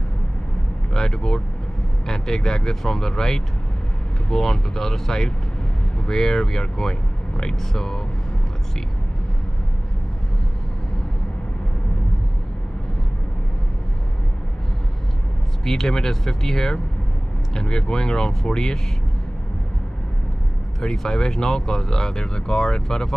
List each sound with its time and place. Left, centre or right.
0.9 s speech: centre
15.6 s speech: centre
20.8 s speech: centre